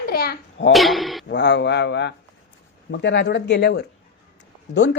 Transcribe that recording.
हो, वा वा वा. मग त्या राजवाड्यात गेल्यावर दोन.